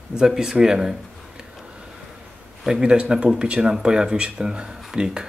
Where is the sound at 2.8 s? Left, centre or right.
Centre.